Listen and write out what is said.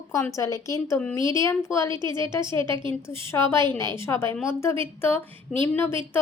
কম চলে, কিন্তু medium quality যেটা সেটা কিন্তু সবাই নেয়, সবাই মধ্যবিত্ত, নিম্নবিত্ত।